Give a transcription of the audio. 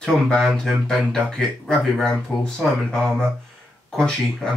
Tom Banton, Ben Duckett, Ravi Rampaul, Simon Harmer, Kwashi.